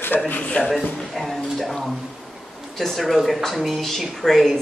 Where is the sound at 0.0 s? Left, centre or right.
Left.